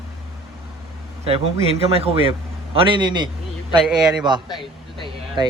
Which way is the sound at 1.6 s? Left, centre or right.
Centre.